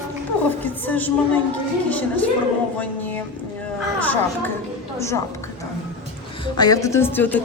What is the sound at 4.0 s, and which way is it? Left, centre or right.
Speech, centre.